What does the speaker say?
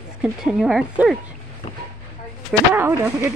Let's continue our search. For now, don't forget.